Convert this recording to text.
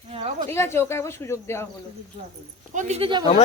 ঠিক আছে, ওকে একবার সুযোগ দেওয়া হলো। কোন দিক দিয়ে যাবো? আমরা।